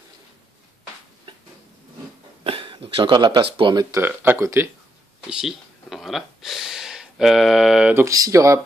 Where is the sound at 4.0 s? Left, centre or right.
Right.